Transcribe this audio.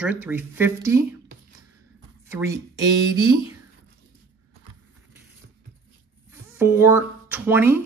350, 380, 420.